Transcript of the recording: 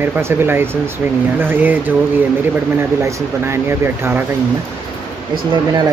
मेरे पास अभी लाइसेंस भी नहीं है, मतलब एज हो गई है मेरी, बट मैंने अभी लाइसेंस बनाया नहीं है, अभी 18 का ही हूँ मैं, इसलिए बिना।